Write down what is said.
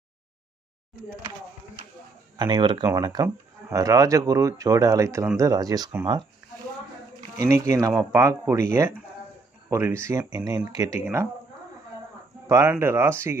அனைவருக்கும் வணக்கம். ராஜகுரு ஜோட ஆலயத்திலிருந்து ராஜேஷ்குமார். இன்றைக்கி நம்ம பார்க்கக்கூடிய ஒரு விஷயம் என்னன்னு கேட்டிங்கன்னா, 12 ராசி.